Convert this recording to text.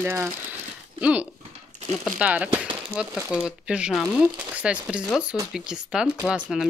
На подарок вот такой вот пижаму. Кстати, производство Узбекистан. Классно она.